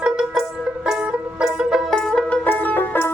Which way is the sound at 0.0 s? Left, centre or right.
Centre.